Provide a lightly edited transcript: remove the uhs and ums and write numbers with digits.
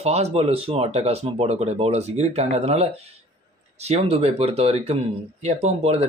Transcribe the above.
Fast பவுலர்ஸும் அட்டகாசமாக போடக்கூடிய bowlers இருக்காங்க. அதனால் சிவம் துபே பொறுத்த வரைக்கும் எப்பவும் போல.